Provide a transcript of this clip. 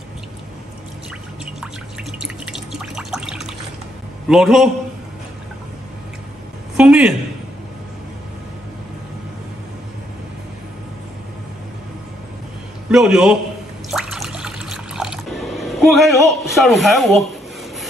老抽、蜂蜜、料酒，锅开油，下入排骨。